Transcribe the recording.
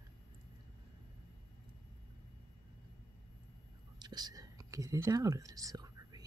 We'll just get it out of the silver bead.